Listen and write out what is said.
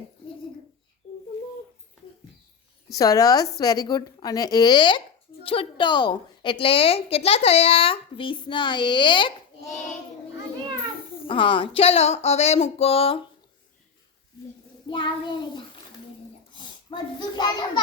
સરસ, very good. અને એક છૂટો, એટલે કેટલા થયા? 20ના એક. હા, ચલો હવે મૂકો. બધું.